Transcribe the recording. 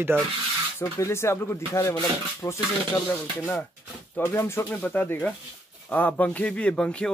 सो पहले से आप लोग को दिखा रहे हैं, मतलब प्रोसेस ऐसे चल रहा है बोल के ना। तो अभी हम शॉर्ट में बता देगा। पंखे भी है, पंखे।